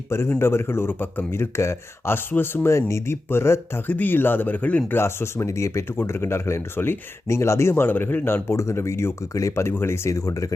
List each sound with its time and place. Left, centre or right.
0.1 s speech: left
2.6 s speech: left
3.8 s speech: left
4.9 s speech: left
7.3 s speech: left
8.4 s speech: left
9.3 s speech: left